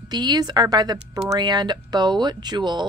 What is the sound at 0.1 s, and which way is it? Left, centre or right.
Speech, right.